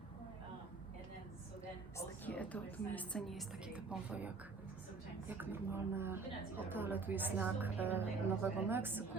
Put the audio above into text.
Jest taki, to miejsce nie jest takie typowe jak normalne hotele. Tu jest znak Nowego Meksyku.